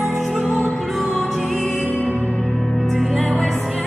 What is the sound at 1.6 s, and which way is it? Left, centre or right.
Music, left.